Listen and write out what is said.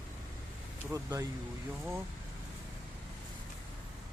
Продаю його.